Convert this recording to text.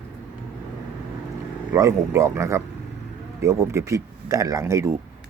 106 ดอกนะครับ เดี๋ยวผมจะพลิกด้านหลังให้ดู